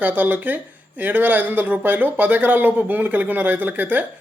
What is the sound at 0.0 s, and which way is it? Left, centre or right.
Speech, right.